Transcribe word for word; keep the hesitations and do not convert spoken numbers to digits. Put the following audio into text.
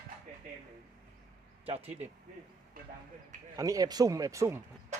เจ้าที่เด็ด อันนี้เอฟซุ่มเอฟซุ่ม